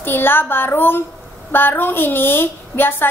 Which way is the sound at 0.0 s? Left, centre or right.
Left.